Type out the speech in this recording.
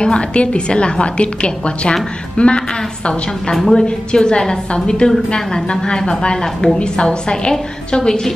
Họa tiết thì sẽ là họa tiết kẻ quả trám, mã A680, chiều dài là 64, ngang là 52 và vai là 46, size S cho quý chị.